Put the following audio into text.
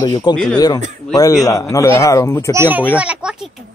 Yucón que le dieron. Fue no le dejaron mucho tiempo. Mira.